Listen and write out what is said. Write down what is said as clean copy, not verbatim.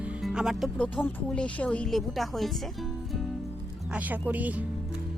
আমার তো প্রথম ফুল এসে ওই লেবুটা হয়েছে। আশা করি।